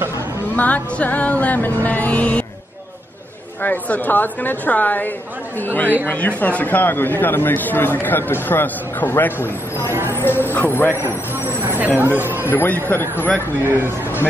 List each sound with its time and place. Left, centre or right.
0.6 s speech: centre
3.6 s speech: left
9.8 s speech: right
10.1 s speech: left
11.0 s speech: right
12.4 s speech: left
13.7 s speech: right